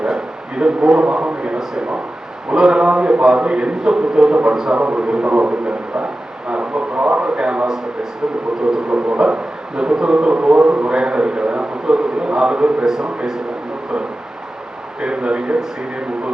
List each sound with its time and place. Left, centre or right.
0.0 s a sound: right
1.0 s a man's voice: right
2.5 s a man's voice: right
4.8 s a man's voice: right
6.5 s radio: right
7.2 s a man's voice: right
9.0 s a man's voice: right
12.8 s a man's voice: centre
15.0 s a man's voice: right